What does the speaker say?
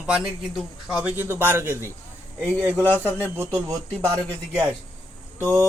কোম্পানির কিন্তু সবই কিন্তু 12 কেজি। এগুলো হচ্ছে আপনার বোতল ভর্তি 12 কেজি গ্যাস। তো।